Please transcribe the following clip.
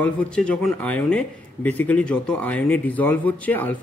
হচ্ছে যখন আয়নে, বেসিক্যালি যত আয়নে ডিজলভ হচ্ছে, আলফা।